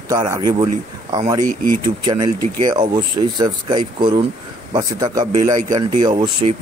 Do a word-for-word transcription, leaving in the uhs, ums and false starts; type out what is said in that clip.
তার আগে বলি, আমার এই ইউটিউব চ্যানেলটিকে অবশ্যই সাবস্ক্রাইব করুন, পাশে থাকা বেল আইকনটি অবশ্যই।